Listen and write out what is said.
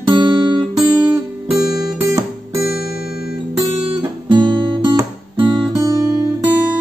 (no speech)